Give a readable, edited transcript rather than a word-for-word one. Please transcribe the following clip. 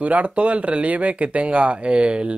Capturar todo el relieve que tenga el